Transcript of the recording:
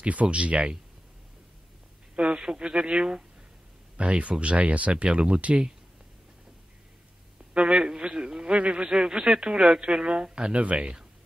Qu'il faut que j'y aille. Faut que vous alliez où? Ben, il faut que j'aille à Saint-Pierre-le-Moûtier. Non mais vous, oui, mais vous êtes où là actuellement? À Nevers.